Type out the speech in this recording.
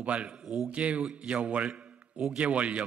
5개월여.